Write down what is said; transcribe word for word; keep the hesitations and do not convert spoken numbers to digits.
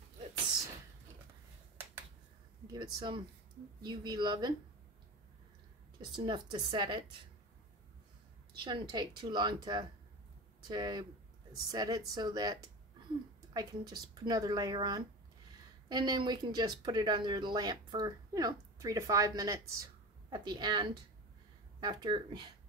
Let's give it some U V loving, just enough to set it. Shouldn't take too long to, to set it so that I can just put another layer on. And then we can just put it under the lamp for, you know, three to five minutes at the end after.